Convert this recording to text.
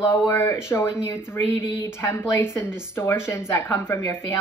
Lower, showing you 3D templates and distortions that come from your family.